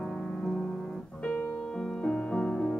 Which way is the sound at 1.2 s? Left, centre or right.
Centre.